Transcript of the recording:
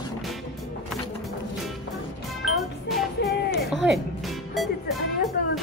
青木先生。はい。本日ありがとうございます。